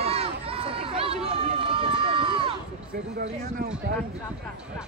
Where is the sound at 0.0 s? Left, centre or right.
Centre.